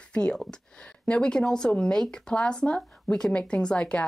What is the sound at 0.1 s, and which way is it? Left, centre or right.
Speech, centre.